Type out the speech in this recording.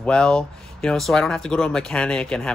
Well, you know, so I don't have to go to a mechanic and have